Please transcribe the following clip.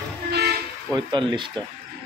45টা।